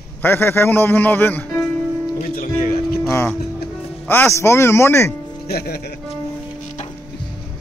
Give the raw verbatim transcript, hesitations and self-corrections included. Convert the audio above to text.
Khai khai khai hun novin hun novin. Ah. As for me morning.